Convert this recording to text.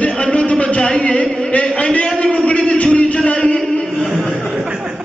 انو توں بچائی اے، ایہہ انڈیاں دی ککڑی تے چھری چلائی اے۔